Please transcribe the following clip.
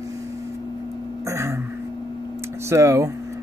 So,